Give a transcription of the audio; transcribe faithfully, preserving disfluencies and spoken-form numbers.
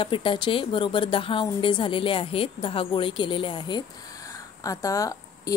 या पिठाचे बरोबर दहा उंडे झालेले आहेत, दहा गोळे केलेले आहेत. आता.